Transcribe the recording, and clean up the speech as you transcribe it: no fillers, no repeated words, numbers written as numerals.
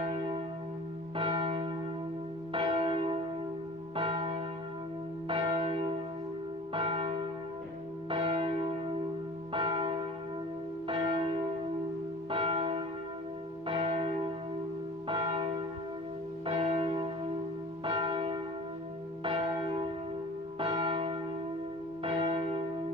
(no speech)